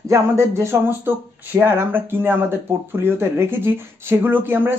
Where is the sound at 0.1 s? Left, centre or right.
Right.